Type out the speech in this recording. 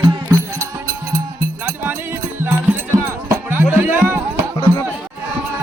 రాజవాణి Pilla తెచ్చనా.